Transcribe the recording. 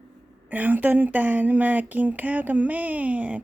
น้องต้นตาลมากินข้าวกับแม่